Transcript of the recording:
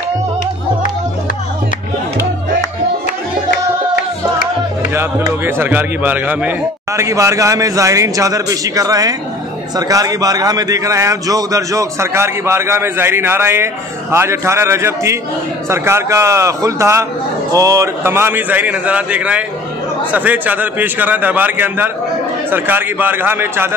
पंजाब के लोग सरकार की बारगाह में ज़ायरीन चादर पेशी कर रहे हैं। सरकार की बारगाह में देख रहे हैं हम जोक दर जोक सरकार की बारगाह में ज़ायरीन आ रहे हैं। आज 18 रजब थी, सरकार का खुल था और तमाम ही ज़ायरीन हज़रात देख रहे हैं सफ़ेद चादर पेश कर रहे हैं दरबार के अंदर। सरकार की बारगाह में चादर।